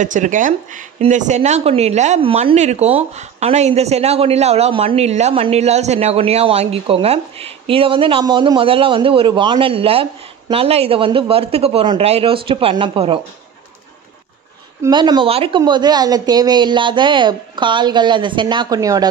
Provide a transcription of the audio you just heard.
வச்சுருக்கேன். இந்த சென்னாக்குன்னியில் மண் இருக்கும். ஆனால் இந்த சென்னாக்குன்னியில் அவ்வளோ மண் இல்லை. மண் இல்லாத சென்னாக்குன்னியாக வாங்கிக்கோங்க. இதை வந்து நம்ம வந்து முதல்ல வந்து ஒரு வாணலில் நல்லா இதை வந்து வறுத்துக்க போகிறோம். ட்ரை ரோஸ்ட்டு பண்ண போகிறோம். இந்த மாதிரி நம்ம வறுக்கும்போது அதில் தேவையில்லாத கால்கள், அந்த சென்னாக்குன்னியோட